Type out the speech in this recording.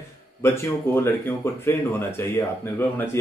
बच्चियों को, लड़कियों को ट्रेंड होना चाहिए, आत्मनिर्भर होना चाहिए।